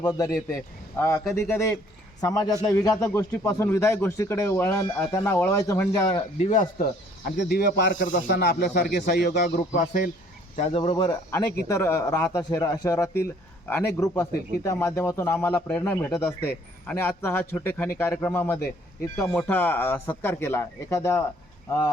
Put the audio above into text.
जबाबदारी येते. कधी कधी समाजातल्या विघातक गोष्टीपासून विधायक गोष्टीकडे वळण त्यांना वळवायचं म्हणजे दिव्य असतं आणि ते दिव्य पार करत असताना आपल्यासारखे साई योगा ग्रुप असेल, त्याचबरोबर अनेक इतर राहता शहरातील अनेक ग्रुप असतील की त्या माध्यमातून आम्हाला प्रेरणा भेटत असते. आणि आजचा हा छोटेखानी कार्यक्रमामध्ये इतका मोठा सत्कार केला एखाद्या.